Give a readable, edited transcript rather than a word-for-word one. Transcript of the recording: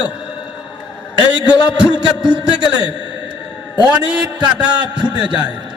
এই গোলাপ ফুলকে তুলতে গেলে অনেক কাঁটা ফুটে যায়।